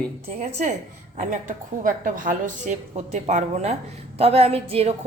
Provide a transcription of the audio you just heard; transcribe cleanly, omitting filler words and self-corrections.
ঠিক আছে, আমি একটা খুব একটা ভালো শেপ করতে পারবো না, তবে আমি যেরকম।